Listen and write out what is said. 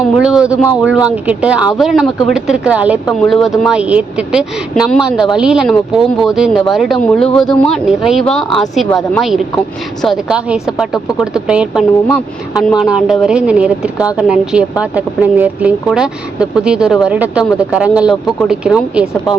முழுவதுமாக உள்வாங்கிக்கிட்டு அவர் நமக்கு விடுத்திருக்கிற அழைப்பை முழுவதுமாக ஏற்றுட்டு நம்ம அந்த வழியில் நம்ம போகும்போது இந்த வருடம் முழுவதுமாக நிறைவாக ஆசீர்வாதமாக இருக்கும். ஸோ அதுக்காக ஏசப்பாட்ட ஒப்பு கொடுத்து ப்ரேயர் பண்ணுவோமா? அன்பான ஆண்டவரே, இந்த நேரத்திற்காக நன்றியப்பா. தகப்பன நேரத்துலையும் கூட இந்த புதியதொரு வருடத்தை உமது கரங்களில் ஒப்பு கொடுக்கிறோம் ஏசப்பா.